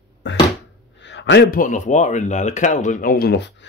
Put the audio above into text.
I haven't put enough water in there. The kettle isn't old enough.